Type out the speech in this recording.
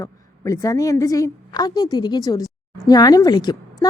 വിളിച്ചാൽ നീ എന്ത് ചെയ്യും? അഗ്നി തിരികെ ചോദിച്ചു. ഞാനും വിളിക്കും.